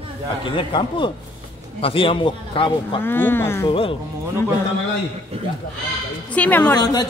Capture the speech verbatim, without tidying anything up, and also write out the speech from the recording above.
Aquí en el campo hacíamos cabos pa' Cuba, todo eso. Como uno cuando Sí, mi amor.